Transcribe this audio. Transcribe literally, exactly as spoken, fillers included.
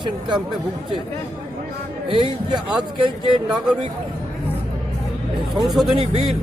ক্যাম্পে ভুগছে। এই যে আজকে যে নাগরিক সংশোধনী বিল।